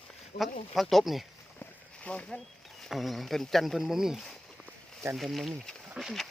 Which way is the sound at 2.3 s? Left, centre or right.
Centre.